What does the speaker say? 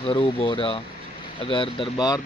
غروب ہو رہیا۔ اگر دربار۔